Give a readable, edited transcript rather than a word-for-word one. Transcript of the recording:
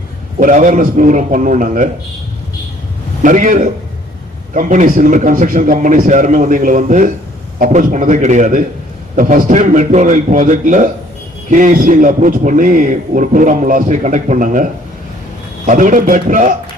ஒரு awareness program பண்ணோம் நாங்கள். நிறைய கம்பெனிஸ், இந்த மாதிரி கன்ஸ்ட்ரக்ஷன் கம்பெனிஸ் யாருமே வந்து எங்களை வந்து அப்ரோச் பண்ணதே கிடையாது. இந்த first time metro rail ப்ராஜெக்ட்ல கேஐசி எங்களை அப்ரோச் பண்ணி ஒரு program last year conduct பண்ணாங்க. அதை விட பெட்டரா.